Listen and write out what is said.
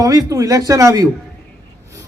24નું election આવ્યું.